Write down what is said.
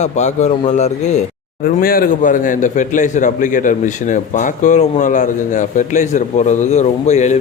பார்க்கவே ரொம்ப நல்லா இருக்கு. அருமையாக இருக்குது பாருங்கள் இந்த fertiliser applicator machine. பார்க்கவே ரொம்ப நல்லா இருக்குங்க. ஃபெர்டிலைசர் போடுறதுக்கு ரொம்ப.